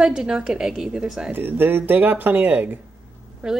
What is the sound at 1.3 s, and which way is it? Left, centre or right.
Speech, right.